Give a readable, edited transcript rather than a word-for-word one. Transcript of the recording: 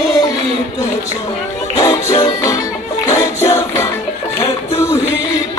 तेरी पहचान है जवान, है जवान, है तू ही।